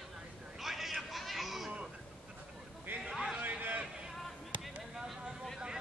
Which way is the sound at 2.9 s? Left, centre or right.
Right.